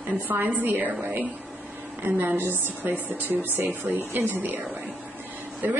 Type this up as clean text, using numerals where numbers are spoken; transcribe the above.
And finds the airway and manages to place the tube safely into the airway. The